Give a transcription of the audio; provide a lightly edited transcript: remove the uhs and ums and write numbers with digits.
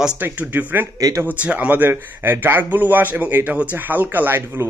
ওয়াশটা একটু ডিফারেন্ট। এটা হচ্ছে আমাদের dark blue wash এবং এটা হচ্ছে হালকা লাইট ব্লু।